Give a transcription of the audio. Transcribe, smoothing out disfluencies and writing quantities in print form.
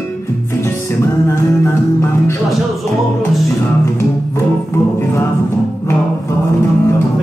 Fim de semana, Ana ama um Relaxando os ombros. Viva vovô, vovô, viva vovó, vovó.